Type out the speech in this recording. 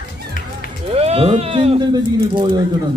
멋진 들배지기를 보여주는.